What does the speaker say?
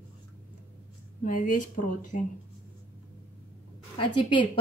На весь противень. А теперь